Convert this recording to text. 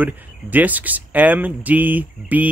DISCSMDB.